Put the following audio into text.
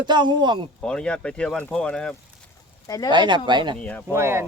ต้องห่วง ขออนุญาตไปเที่ยวบ้านพ่อนะครับ ไปเลย ไปนะไปนะ นี่ครับพ่อ